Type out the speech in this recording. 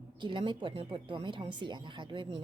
กินแล้วไม่ปวดเนื้อปวดตัวไม่ท้องเสียนะคะ ด้วยมี